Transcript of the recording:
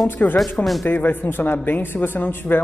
Pontos que eu já te comentei vai funcionar bem se você não tiver